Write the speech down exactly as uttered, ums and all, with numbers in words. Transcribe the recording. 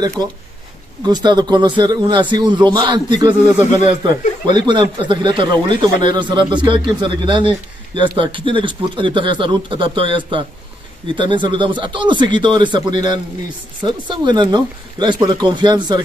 Gustado conocer un así, un romántico, hasta hasta hasta Gilata Raulito, Manera Sarantas Kakim, Sarakinani, y hasta aquí tiene que expulsar, ya hasta adaptado, ya está. Y también saludamos a todos los seguidores, Sapuninan, y ¿no? Gracias por la confianza.